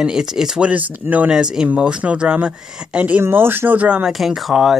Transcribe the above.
And it's what is known as emotional drama, and emotional drama can cause